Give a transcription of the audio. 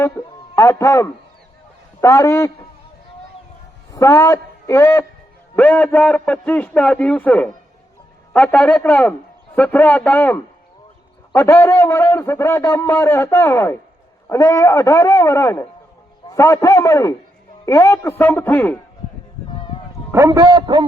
આઠમ તારીખ 7/1/2025 ના દિવસે આ કાર્યક્રમ સથરા ગામ, 18 વરણ સથરા ગામમાં રહેતા હોય અને એ 18 વરણ સાથે મળી એક સંપથી ખંભે.